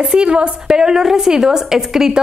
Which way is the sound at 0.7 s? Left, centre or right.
Centre.